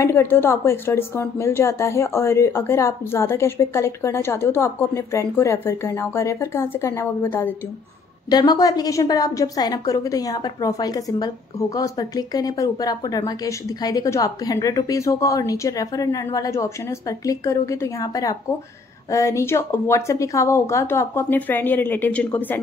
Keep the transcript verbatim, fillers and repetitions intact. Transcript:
करते हो तो आपको एक्स्ट्रा डिस्काउंट मिल जाता है। और अगर आप ज़्यादा कैशबैक कलेक्ट करना चाहते हो तो आपको अपने फ्रेंड को रेफ़र करना होगा। रेफ़र कहाँ से करना है वो भी बता देती हूँ। डर्माको एप्लीकेशन पर आप जब साइन अप करोगे तो यहाँ पर प्रोफाइल का सिंबल होगा, उस पर क्लिक करने पर ऊपर आपको डर्मा कैश दिखाई देगा जो आपके हंड्रेड रुपीज़ होगा। और नीचे refer and earn वाला जो ऑप्शन है उस पर क्लिक करोगे तो यहाँ पर आपको नीचे व्हाट्सएप लिखा हुआ होगा, तो आपको अपने फ्रेंड या रिलेटिव जिनको भी सेंड।